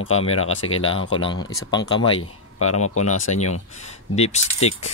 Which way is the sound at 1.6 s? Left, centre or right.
Centre.